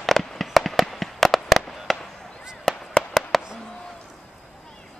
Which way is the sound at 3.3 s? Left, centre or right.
Centre.